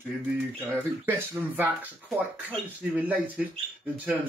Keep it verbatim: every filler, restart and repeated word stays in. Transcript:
In the U K. I think Bessel and Vax are quite closely related in terms